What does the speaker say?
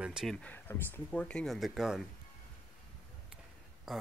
I'm still working on the gun.